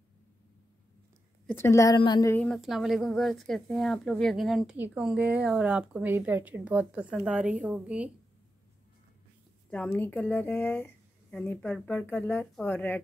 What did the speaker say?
बिस्मिल्लाहिर्रहमानिर्रहीम। अस्सलाम वालेकुम व्यूअर्स, कैसे हैं आप लोग? यकीनन ठीक होंगे और आपको मेरी बेडशीट बहुत पसंद आ रही होगी। जामनी कलर है यानी पर्पल कलर और रेड।